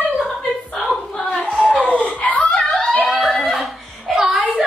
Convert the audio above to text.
I love it so much. It's so cute. I